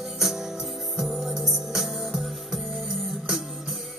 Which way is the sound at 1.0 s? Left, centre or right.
Centre.